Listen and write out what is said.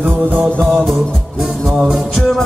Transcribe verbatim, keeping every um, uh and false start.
Йду додому із новим.